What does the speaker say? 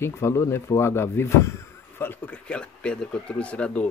Quem que falou, né? Foi o HV, falou que aquela pedra que eu trouxe lá do.